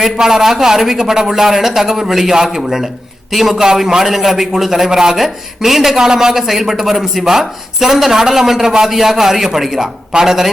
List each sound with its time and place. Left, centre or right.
0.0 s a man's voice: centre
5.1 s a man's voice: centre